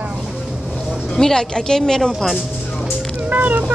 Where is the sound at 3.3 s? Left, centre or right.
Right.